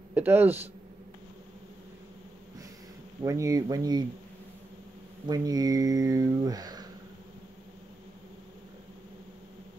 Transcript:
It does when you.